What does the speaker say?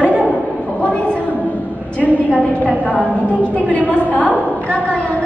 れではここねさん、準備ができたか見てきてくれますか？